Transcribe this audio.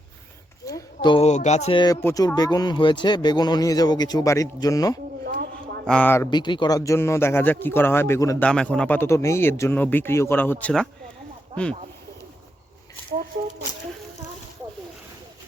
তো গাছে প্রচুর বেগুন হয়েছে, বেগুনও নিয়ে যাব কিছু বাড়ির জন্য, আর বিক্রি করার জন্য দেখা যাক কি করা হয়। বেগুনের দাম এখন আপাতত নেই, এর জন্য বিক্রিও করা হচ্ছে না।